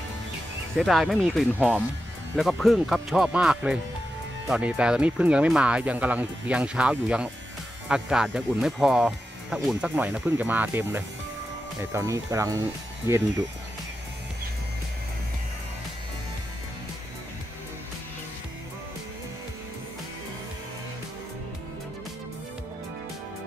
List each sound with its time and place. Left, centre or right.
0.7 s speech: centre